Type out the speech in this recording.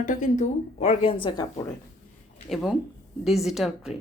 এটা কিন্তু অর্গ্যানজা কাপড়ের এবং ডিজিটাল প্রিন্ট।